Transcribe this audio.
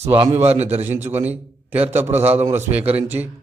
స్వామివారిని దర్శించుకొని తీర్థప్రసాదములు స్వీకరించి.